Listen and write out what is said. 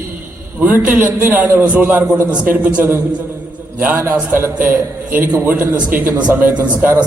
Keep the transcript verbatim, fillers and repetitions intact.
വീട്ടിൽ എന്തിനാണ് റസൂലുള്ളാഹിനെ കൊണ്ട് നിസ്കരിപ്പിച്ചത്? ഞാൻ ആ സ്ഥലത്തെ എനിക്ക് വീട്ടിൽ നിസ്കരിക്കുന്ന സമയത്ത് നിസ്കാര.